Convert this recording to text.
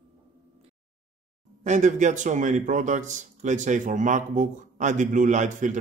And they've got so many products, let's say for MacBook, anti-blue light filter.